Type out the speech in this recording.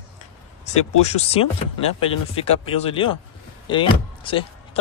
Você puxa o cinto, né, pra ele não ficar preso ali, ó. E aí você